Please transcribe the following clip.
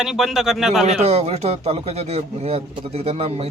बंद करण्यात आलेला. वरिष्ठ तालुक्याच्या ते हे आहेत पदाधिकारी, त्यांना माहिती.